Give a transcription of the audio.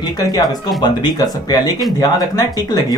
Click करके आप इसको बंद भी कर सकते हैं, लेकिन ध्यान रखना है टिक लगी।